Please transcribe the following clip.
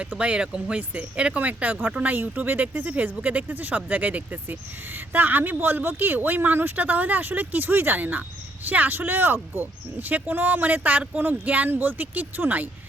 হয়তো বা এরকম হয়েছে, এরকম একটা ঘটনা ইউটিউবে দেখতেছি, ফেসবুকে দেখতেছি, সব জায়গায় দেখতেছি। তা আমি বলবো কি, ওই মানুষটা তাহলে আসলে কিছুই জানে না, সে আসলে অজ্ঞ, সে কোনো মানে তার কোনো জ্ঞান বলতে কিচ্ছু নাই।